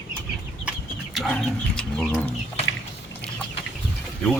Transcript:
이거는.